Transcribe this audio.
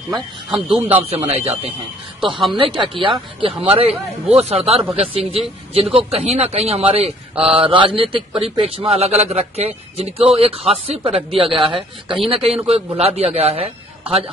में हम धूमधाम से मनाए जाते हैं। तो हमने क्या किया कि हमारे वो सरदार भगत सिंह जी जिनको कहीं ना कहीं हमारे राजनीतिक परिप्रेक्ष्य में अलग अलग रखे, जिनको एक हास्य पर रख दिया गया है, कहीं ना कहीं उनको एक भुला दिया गया है। आज।